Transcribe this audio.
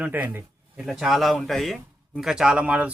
ఉంటాయండి. ఇట్లా చాలా ఉంటాయి, ఇంకా చాలా మోడల్స్.